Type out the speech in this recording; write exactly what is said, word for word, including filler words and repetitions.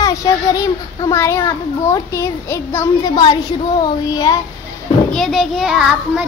आशा करीम। हमारे यहाँ पे बहुत तेज़ एकदम से बारिश शुरू हो गई है। ये देखिए, आपको मैं।